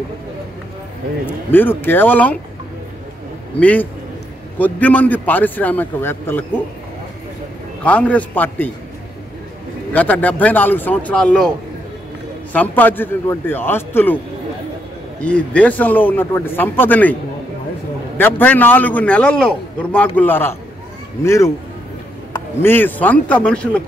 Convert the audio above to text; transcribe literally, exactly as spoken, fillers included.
మీరు కేవలం మీ కొద్దిమంది పారిశ్రామికవేత్తలకు కాంగ్రెస్ పార్టీ గత డెబ్బై నాలుగు సంవత్సరాల్లో సంపాదించినటువంటి ఆస్తులు, ఈ దేశంలో ఉన్నటువంటి సంపదని డెబ్బై నాలుగు నెలల్లో దుర్మార్గులారా మీరు మీ సొంత మనుషులకు.